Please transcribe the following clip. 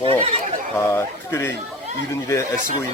특별히 이런 일에 애쓰고.